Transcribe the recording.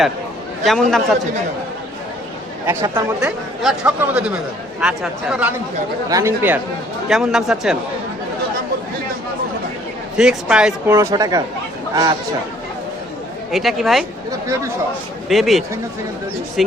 কেমন দাম চাচ্ছেন? এক সপ্তাহের মধ্যে? এক সপ্তাহের মধ্যে ডিমে যাবে। আচ্ছা। Running pair. Running pair. কেমন দাম চাচ্ছেন? ফিক্স প্রাইস 1500 টাকা। আচ্ছা, এটা কি ভাই? এটা বেবি সব। Baby. Single single baby.